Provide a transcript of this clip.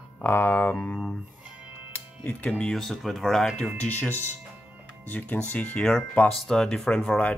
It can be used with a variety of dishes. As you can see here, pasta, different variety.